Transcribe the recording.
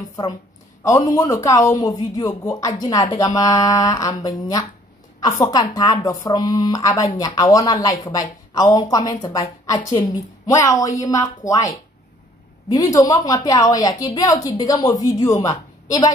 From awonu ngono ka awo mo video go ajina diga ma ambanya afokan ta do from abanya awona like by awon comment by achembi mo ya oyi ma kwai bimi to mo kuma pe awo ya ki do ki diga mo video ma. Iba.